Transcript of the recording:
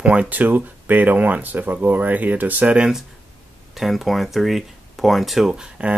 10.3.2 beta 1. So if I go right here to settings, 10.3.2, and